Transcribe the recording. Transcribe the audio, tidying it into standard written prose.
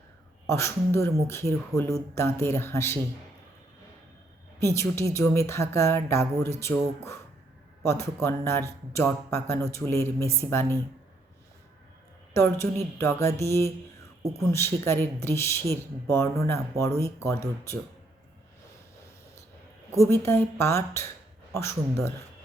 অসুন্দর মুখের হলুদ দাঁতের হাসি, পিঁচুটি জমে থাকা ডাগর চোখ, পথকন্যার জট পাকানো চুলের মেসিবাণী, তর্জনীর ডগা দিয়ে উকুন শিকারের দৃশ্যের বর্ণনা বড়ই কদর্য। কবিতায় পাঠ অসুন্দর।